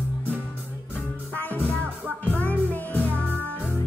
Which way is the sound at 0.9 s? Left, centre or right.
Left.